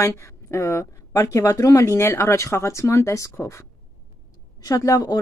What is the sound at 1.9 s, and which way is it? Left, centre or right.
Speech, left.